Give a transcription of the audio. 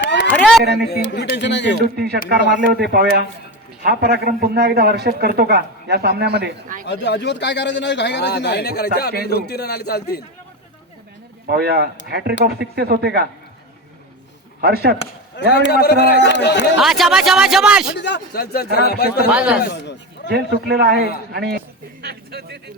यांनी तीन तीन चेंडू तीन षटकार मारले होते. पाहूया हा पराक्रम पुन्हा एकदा हर्षद करतो का या सामन्यामध्ये? अजिबात काय करायचं नाही, काय करायचं नाही. नाही करायचं आपल्याला, 2-3 रन आले चालतील. पाहूया hat trick of sixes होते का हर्षद यावेळी मात्र. हा, शाबाश शाबाश शाबाश. चल चल चल, बस, बस, बस. बस. झेल सुटलेला आहे आणि.